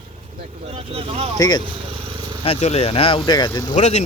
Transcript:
ঠিক আছে, হ্যাঁ চলে যান। হ্যাঁ উঠে গেছে, ধরে দিন।